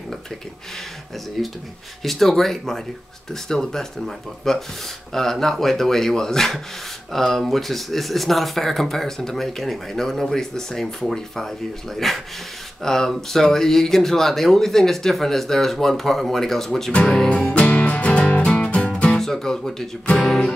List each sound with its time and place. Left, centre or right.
1.4 s speech: centre
16.9 s music: centre
19.1 s speech: centre